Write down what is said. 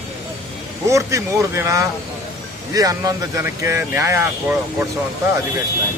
ಪೂರ್ತಿ 3 ದಿನ ಈ 11 ಜನಕ್ಕೆ ನ್ಯಾಯ ಕೊಡಿಸುವಂತ ಅಧಿವೇಶನ ಇದು.